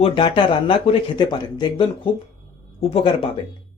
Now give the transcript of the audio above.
ও ডাঁটা রান্না করে খেতে পারেন, দেখবেন খুব উপকার পাবেন।